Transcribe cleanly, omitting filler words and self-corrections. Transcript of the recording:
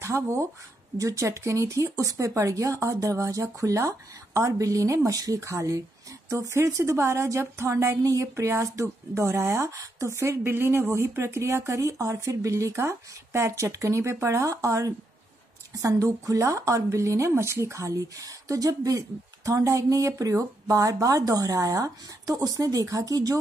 था वो जो चटकनी थी उस पर पड़ गया और दरवाजा खुला और बिल्ली ने मछली खा ली। तो फिर से दोबारा जब थॉर्नडाइक ने ये प्रयास दोहराया तो फिर बिल्ली ने वही प्रक्रिया करी और फिर बिल्ली का पैर चटकनी पे पड़ा और संदूक खुला और बिल्ली ने मछली खा ली। तो जब थॉर्नडाइक ने यह प्रयोग बार बार दोहराया तो उसने देखा कि जो